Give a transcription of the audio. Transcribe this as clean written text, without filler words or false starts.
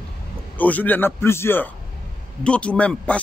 Aujourd'hui, il y en a plusieurs. D'autres même pas.